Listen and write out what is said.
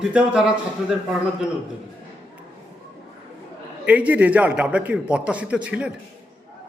ছুটিতেও তারা ছাত্রদের পড়ানোর জন্য উদ্যোগী। এই যে রেজাল্ট, আপনার কি প্রত্যাশিত ছিলেন?